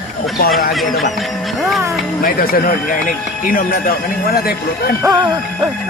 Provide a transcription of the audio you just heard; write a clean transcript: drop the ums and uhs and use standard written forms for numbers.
Upaw ra agi ito ba? May ito sunod nga inig inom na to kaning wala tayo pulutan.